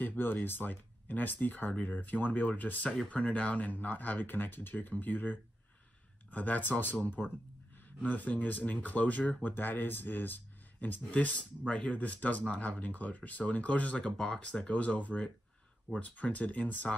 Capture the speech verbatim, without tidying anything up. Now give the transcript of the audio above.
Capabilities like an S D card reader. If you want to be able to just set your printer down and not have it connected to your computer, uh, that's also important. Another thing is an enclosure. What that is, is, and this right here, this does not have an enclosure. So an enclosure is like a box that goes over it where it's printed inside.